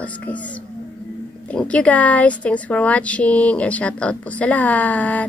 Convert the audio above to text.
Guys. Thank you guys. Thanks for watching and shout out po sa lahat.